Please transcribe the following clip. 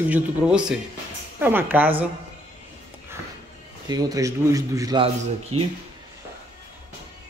Vídeo para você. É uma casa, tem outras duas dos lados aqui.